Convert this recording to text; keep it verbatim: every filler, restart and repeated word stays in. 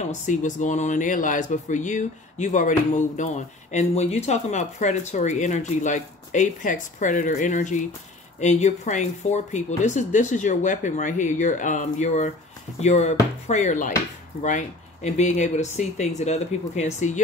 Don't see what's going on in their lives, but for you, you've already moved on. And when you're talking about predatory energy, like apex predator energy, and you're praying for people, this is this is your weapon right here, your um your your prayer life, right? And being able to see things that other people can't see.